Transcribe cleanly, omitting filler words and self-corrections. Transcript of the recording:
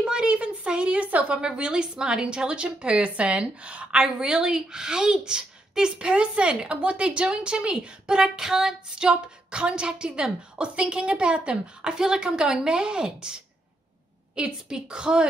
You might even say to yourself, I'm a really smart, intelligent person. I really hate this person and what they're doing to me, but I can't stop contacting them or thinking about them. I feel like I'm going mad. It's because